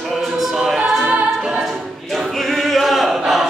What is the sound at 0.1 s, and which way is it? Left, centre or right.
A capella, centre.